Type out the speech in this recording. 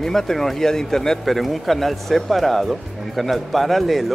Misma tecnología de Internet, pero en un canal separado, en un canal paralelo.